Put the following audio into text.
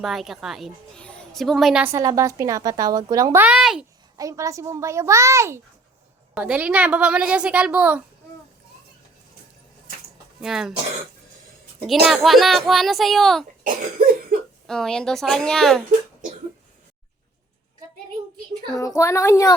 Bahay kakain. Si Bombay nasa labas, pinapatawag ko lang. Bye! Ayun pala si Bombay. Oh, bye! Oh, dali na, baba mo na dyan si Kalbo. Yan. Gina, kuha na sa'yo. Oh, yan daw sa kanya. Katiringki na. Oh, kuha na kanyo.